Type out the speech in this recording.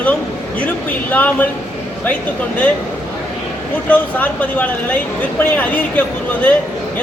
இருப்பு இல்லாமல் வைத்துக்கொண்டு கூட்டுறவு சார்பதிவாளர்களை விற்பனையை அதிகரிக்க கூறுவது.